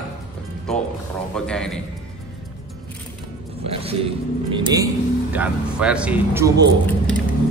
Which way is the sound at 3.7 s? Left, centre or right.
Centre.